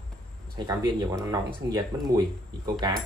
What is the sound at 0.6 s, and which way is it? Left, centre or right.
Speech, centre.